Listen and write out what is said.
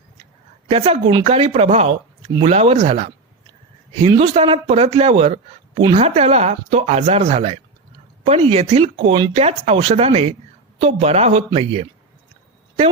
त्याचा गुणकारी प्रभाव मुलावर झाला. हिंदुस्थानात परतल्यावर पुन्हा त्याला तो आजार झालाय, पण येथील कोणत्याच औषधाने तो बरा होत नाहीये.